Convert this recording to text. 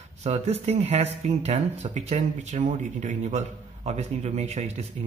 So this thing has been done. So picture in picture mode, you need to enable. Obviously, you need to make sure it is